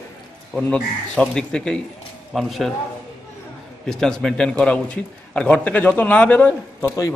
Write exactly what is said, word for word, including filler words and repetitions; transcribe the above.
অন্য সব দিক থেকেই মানুষের ডিস্টেন্স মেনটেন করা উচিত। আর ঘর থেকে যত না বেরোয় ততই।